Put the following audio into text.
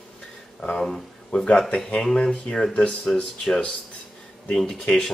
We've got the hangman here. This is just the indication.